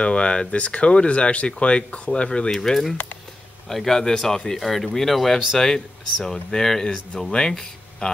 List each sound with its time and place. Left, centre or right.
0.0 s speech: left
2.5 s speech: centre